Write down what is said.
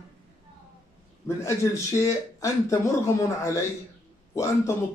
من أجل شيء أنت مرغم عليه وأنت.